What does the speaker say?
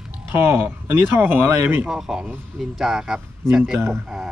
ท่อ อันนี้ท่อของอะไรอะพี่ ท่อของนินจาครับ Ninja ZX6R.